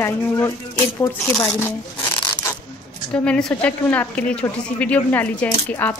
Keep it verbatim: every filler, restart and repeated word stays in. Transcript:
आई हूँ वो एयरपोर्ट्स के बारे में। तो मैंने सोचा क्यों ना आपके लिए छोटी सी वीडियो बना ली जाए कि आप।